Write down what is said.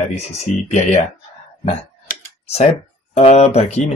Dari sisi biaya. Nah, saya bagi.